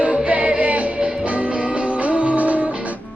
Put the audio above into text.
Baby.